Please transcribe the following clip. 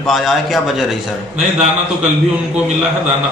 पाया है, क्या वजह रही सर? नहीं, दाना तो कल भी उनको मिला है, दाना।